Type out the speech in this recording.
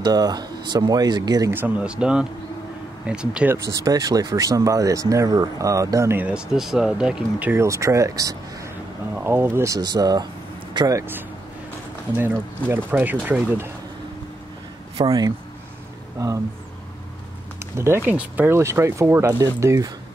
Some ways of getting some of this done and some tips, especially for somebody that's never done any of this. This decking material is Trex. All of this is Trex, and then we got a pressure treated frame. The decking's fairly straightforward. I did do